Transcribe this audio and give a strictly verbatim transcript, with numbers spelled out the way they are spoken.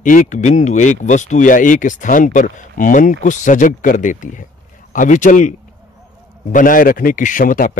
एक बिंदु, एक वस्तु या एक स्थान पर मन को सजग कर देती है, अविचल बनाए रखने की क्षमता।